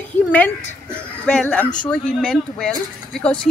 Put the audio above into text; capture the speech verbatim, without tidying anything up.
He meant well, I'm sure he meant well, because he.